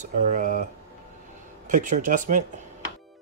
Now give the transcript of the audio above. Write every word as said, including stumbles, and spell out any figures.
Or uh, picture adjustment.